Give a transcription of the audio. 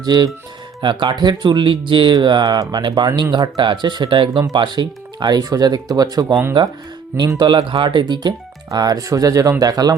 যে কাঠের চুল্লির যে মানে বার্নিং ঘাটটা আছে সেটা একদম পাশেই। আর এই সোজা দেখতে পাচ্ছ গঙ্গা, নিমতলা ঘাট এদিকে। আর সোজা যেরকম দেখালাম।